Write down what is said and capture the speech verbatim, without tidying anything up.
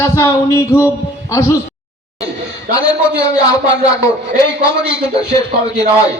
চাচা উনি খুব অসুস্থ। তাদের প্রতি আমি আহ্বান রাখবো, এই কমিটি কিন্তু শেষ কমিটি নয়।